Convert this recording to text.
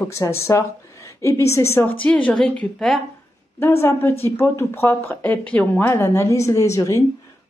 Faut que ça sorte. Et puis c'est sorti et je récupère dans un petit pot tout propre. Et puis au moins, elle analyse les urines.